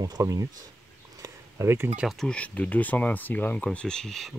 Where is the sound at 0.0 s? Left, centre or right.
Right.